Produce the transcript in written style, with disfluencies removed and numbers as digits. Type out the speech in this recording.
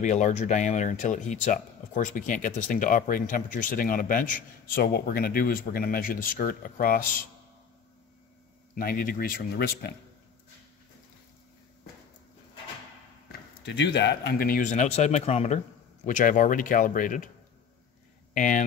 Be a larger diameter until it heats up. Of course, we can't get this thing to operating temperature sitting on a bench, so what we're going to do is we're going to measure the skirt across 90 degrees from the wrist pin. To do that, I'm going to use an outside micrometer, which I've already calibrated, and